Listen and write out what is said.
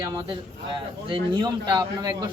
আমাদের যে নিয়মটা আপনারা একবার।